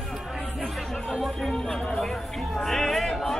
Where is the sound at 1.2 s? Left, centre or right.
Centre.